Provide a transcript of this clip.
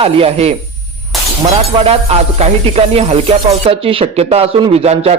आली आहे. मराठवाड्यात आज काही ठिकाणी हलक्या पावसाची शक्यता असून विजांच्या.